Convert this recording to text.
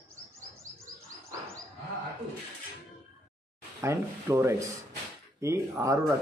And chlorides. ఈ ఆరు.